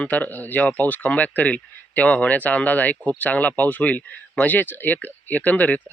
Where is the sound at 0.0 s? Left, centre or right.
Left.